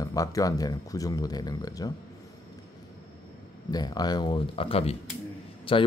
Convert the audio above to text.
맞교환되는 9 정도 되는 거죠. 네, 아유, 아까비. 자,